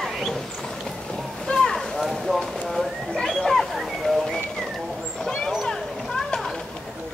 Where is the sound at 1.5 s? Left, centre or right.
Centre.